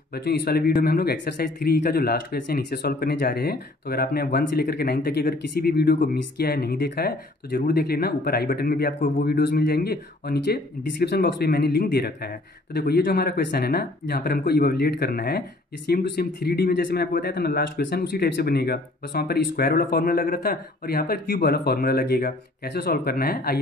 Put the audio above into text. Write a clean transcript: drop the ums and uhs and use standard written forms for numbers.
बच्चों इस वाले वीडियो में हम लोग एक्सरसाइज 3 का जो लास्ट क्वेश्चन इसे सॉल्व करने जा रहे हैं। तो अगर आपने 1 से लेकर के 9 तक अगर किसी भी वीडियो को मिस किया है, नहीं देखा है, तो जरूर देख लेना। ऊपर आई बटन में भी आपको वो वीडियोस मिल जाएंगे और नीचे डिस्क्रिप्शन बॉक्स में मैंने लिंक दे रखा है। तो देखो ये जो हमारा क्वेश्चन है ना, जहाँ पर हमको इवेलुएट करना है, ये same to same 3D में जैसे मैंने आपको बताया था ना लास्ट क्वेश्चन उसी टाइप से बनेगा, बस वहाँ पर स्क्वायर वाला फॉर्मूला लग रहा था और यहाँ पर क्यूब वाला फॉर्मूला लगेगा। कैसे सॉल्व करना है आइए।